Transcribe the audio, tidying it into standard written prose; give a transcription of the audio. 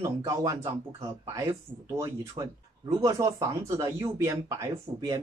龙高万丈，不可白虎多一寸。如果说房子的右边白虎边。